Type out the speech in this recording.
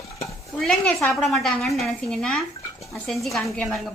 பிள்ளைங்க சாப்பிட மாட்டாங்கன்னு நினச்சிங்கன்னா நான் செஞ்சு காமிக்கிறேன் பாருங்க.